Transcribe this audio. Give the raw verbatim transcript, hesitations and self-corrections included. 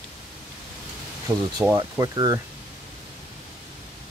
because it's a lot quicker.